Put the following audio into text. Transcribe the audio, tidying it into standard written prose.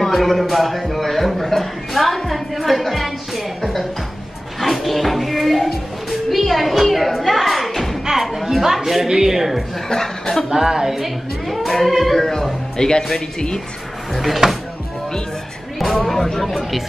Ito naman ang bahay nyo ngayon, bro. Welcome to my mansion. Hi, girl. We are here live at the Hibachi. We are here live. And the girl. Are you guys ready to eat? Ready. Feast. Okay.